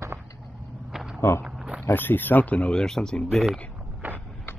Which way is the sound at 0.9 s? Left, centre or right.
Centre.